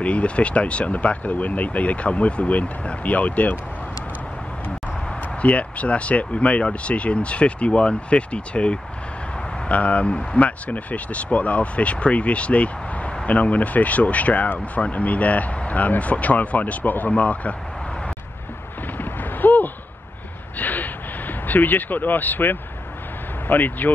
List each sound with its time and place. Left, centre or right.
0.0 s speech: left
5.4 s speech: left
18.9 s a sound: left
23.4 s speech: left